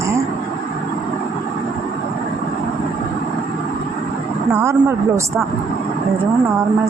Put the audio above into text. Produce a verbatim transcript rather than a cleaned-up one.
Normal blouse தான், வெறும் normal.